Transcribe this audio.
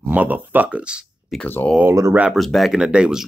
Motherfuckers. Because all of the rappers back in the day was